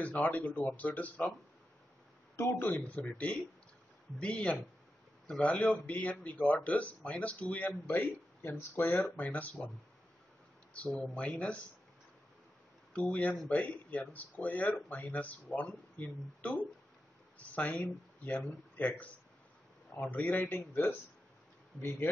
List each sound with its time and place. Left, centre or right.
0.0 s speech: left
2.6 s speech: left
10.7 s speech: centre
12.9 s speech: centre